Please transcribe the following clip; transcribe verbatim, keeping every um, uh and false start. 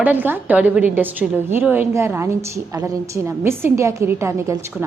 మోడల్గా టాలీవుడ్ ఇండస్ట్రీలో హీరోయిన్గా రాణించి అలరించిన మిస్ ఇండియా కిరీటాన్ని గెలుచుకున్న.